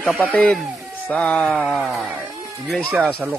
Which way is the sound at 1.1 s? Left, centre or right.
Centre.